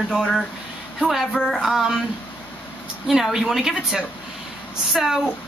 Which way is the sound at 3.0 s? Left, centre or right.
Centre.